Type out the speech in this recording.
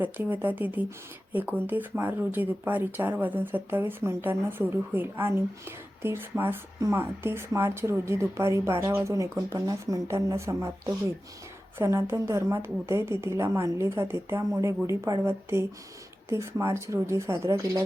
प्रतिपदा तिथी 29 मार्च रोजी दुपारी 4 वाजून 27 मिनिटांना सुरू होईल आणि 30 मार्च रोजी दुपारी 12 वाजून 49 मिनिटांना समाप्त होईल. सनातन धर्मात उदय तिथीला मानले जाते, त्यामुळे गुढीपाडवा ते 30 मार्च रोजी साजरा केला.